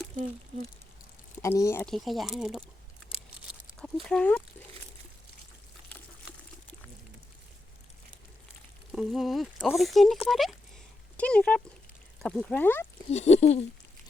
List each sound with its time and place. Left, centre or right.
1.4 s speech: centre
4.1 s speech: centre
8.9 s speech: centre
13.1 s speech: left